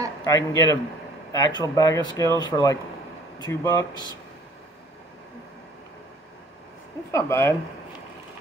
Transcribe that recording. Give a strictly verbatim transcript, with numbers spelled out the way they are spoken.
I can get an actual bag of Skittles for like two bucks. It's not bad.